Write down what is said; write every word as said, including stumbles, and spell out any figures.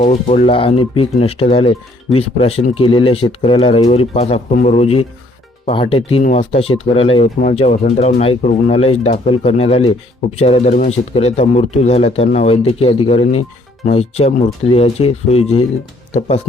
पाऊस पडला आणि पीक नष्ट झाले. वीज प्राशन केलेल्या शेतकऱ्याला रविवारी पाच ऑक्टोबर रोजी पहाटे तीन वाजता शेतकऱ्याला यवतमाळच्या वसंतराव नाईक रुग्णालयात दाखल करण्यात आले. उपचारादरम्यान शेतकऱ्याचा मृत्यू झाला. त्यांना वैद्यकीय अधिकाऱ्यांनी महेशच्या मृतदेहाची सोयी तपासणी.